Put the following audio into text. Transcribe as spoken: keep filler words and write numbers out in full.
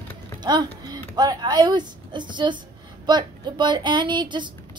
Uh, but I was, it's just, but, but Annie just.